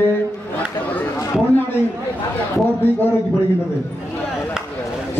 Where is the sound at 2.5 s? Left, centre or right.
Left.